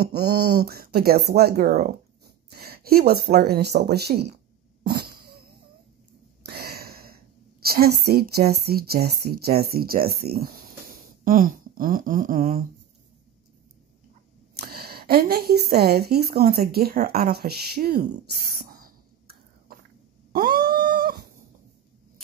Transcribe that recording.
But guess what, girl? He was flirting and so was she. Jesse, Jesse, Jesse, Jesse, Jesse. And then he says he's going to get her out of her shoes.